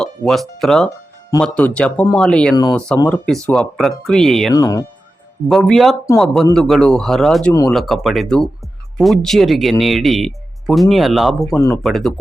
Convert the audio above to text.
ವಸ್ತ್ರ ಮತ್ತು ಜಪಮಾಲೆಯನ್ನು ಸಮರ್ಪಿಸುವ ಪ್ರಕ್ರಿಯೆಯನ್ನು ಭವ್ಯಾತ್ಮ ಬಂಧುಗಳು ಹರಾಜು ಮೂಲಕ ಪಡೆದು ಪೂಜ್ಯರಿಗೆ ನೀಡಿ ಪುಣ್ಯ ಲಾಭವನ್ನು ಪಡೆದುಕೊಳ್ಳ.